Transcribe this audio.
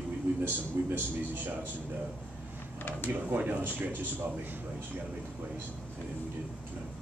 We missed some easy shots, and going down the stretch, it's about making plays. You got to make the plays, and we did tonight.